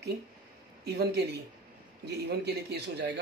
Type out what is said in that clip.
की इवन के लिए, ये इवन के लिए केस हो जाएगा।